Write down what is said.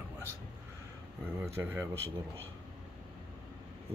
With. We let that have us a little.